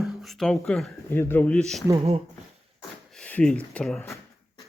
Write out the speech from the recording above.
Вставка гідравлічного фільтра.